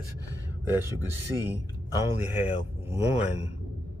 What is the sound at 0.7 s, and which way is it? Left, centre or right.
Speech, centre.